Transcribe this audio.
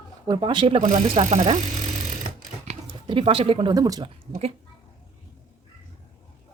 ஒரு பா ஷேப்பில் கொண்டு வந்து ஸ்டார்ட் பண்ணதை திருப்பி பா ஷேப்லேயே கொண்டு வந்து முடிச்சிடுவேன். ஓகே.